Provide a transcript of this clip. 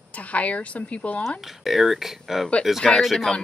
To hire some people on? Eric is going to actually come.